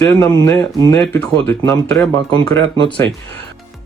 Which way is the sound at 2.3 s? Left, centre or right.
Centre.